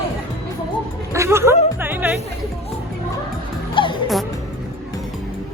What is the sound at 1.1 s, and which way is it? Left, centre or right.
Music, centre.